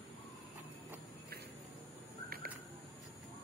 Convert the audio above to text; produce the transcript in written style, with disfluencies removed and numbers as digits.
(no speech)